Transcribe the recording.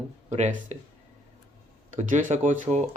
રહેશે. તો જોઈ શકો છો.